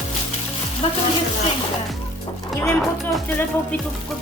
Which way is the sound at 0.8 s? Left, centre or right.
Left.